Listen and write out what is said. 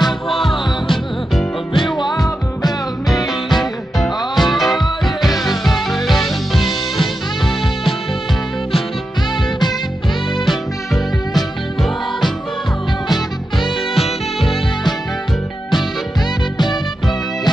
One, be wild about me. Oh, yeah, baby.